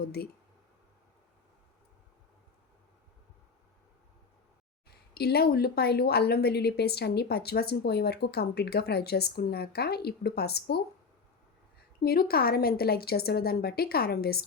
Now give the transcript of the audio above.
ఇలా ఉల్లిపాయలు, అల్లం వెల్లుల్లి పేస్ట్ అన్నీ పచ్చివాసన పోయే వరకు కంప్లీట్గా ఫ్రై చేసుకున్నాక ఇప్పుడు పసుపు, మీరు కారం ఎంత లైక్ చేస్తారో దాన్ని బట్టి కారం వేసుకో.